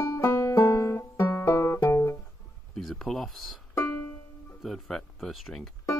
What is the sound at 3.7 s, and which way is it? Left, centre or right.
Music, left.